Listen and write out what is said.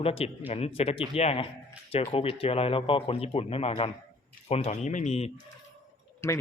ธุรกิจเหมือนเศรษฐกิจแย่ไงเจอโควิดเจออะไรแล้วก็คนญี่ปุ่นไม่มากัน คนแถวนี้ไม่มี